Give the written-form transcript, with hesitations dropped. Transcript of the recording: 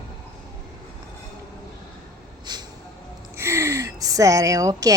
సరే, ఓకే.